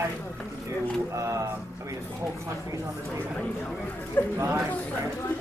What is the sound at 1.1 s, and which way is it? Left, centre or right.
Speech, right.